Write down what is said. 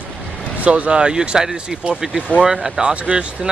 So, are you excited to see 454 at the Oscars tonight?